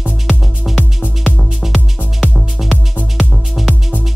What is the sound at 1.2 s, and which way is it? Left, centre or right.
Music, centre.